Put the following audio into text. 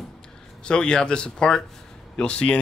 So you have this apart. You'll see in